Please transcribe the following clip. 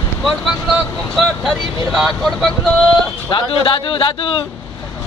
Kot bungalow, Kumbh, Thari, Mirwah, Kot bungalow. Dadu Dadu Dadu.